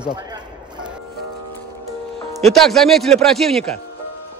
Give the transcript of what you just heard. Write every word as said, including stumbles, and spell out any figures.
Итак, заметили противника.